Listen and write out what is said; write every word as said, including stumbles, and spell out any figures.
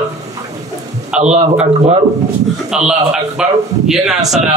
Allahu akbar, Allahu akbar, yana.